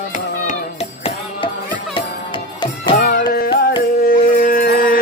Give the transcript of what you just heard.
Hare Hare.